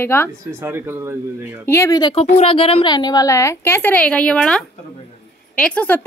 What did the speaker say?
इसमें सारे colour wise मिल जाएगा। ये भी देखो पूरा गर्म रहने वाला है। कैसे रहेगा ये वाला? 170।